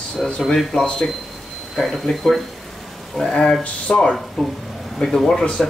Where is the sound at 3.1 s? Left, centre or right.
Centre.